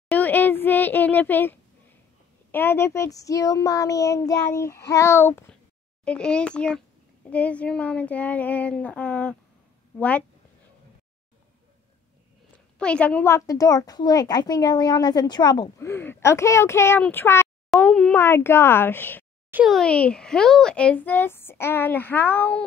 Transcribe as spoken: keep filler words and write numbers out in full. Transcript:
Who is it? And if it, and if it's you, Mommy and Daddy, help. It is your, it is your mom and dad, and, uh, what? Please unlock the door, click. I think Eliana's in trouble. Okay, okay, I'm trying. Oh my gosh. Actually, who is this and how?